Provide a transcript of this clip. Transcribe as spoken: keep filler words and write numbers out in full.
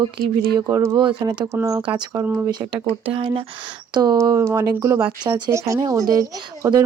কি ভিডিও করব, এখানে তো কোনো কাজকর্ম বেশি একটা করতে হয় না। তো অনেকগুলো বাচ্চা আছে এখানে, ওদের ওদের।